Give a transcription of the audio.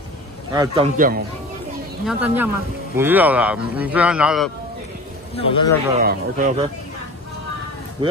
还有蘸酱哦。你要蘸酱吗？不要啦，你现在拿个，我在那个啦，OK OK。不要。